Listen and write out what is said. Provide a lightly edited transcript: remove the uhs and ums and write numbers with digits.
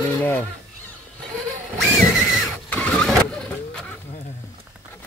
Me now.